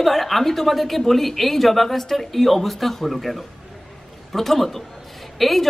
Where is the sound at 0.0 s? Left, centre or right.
Centre.